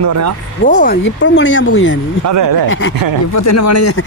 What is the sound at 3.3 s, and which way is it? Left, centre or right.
Speech, left.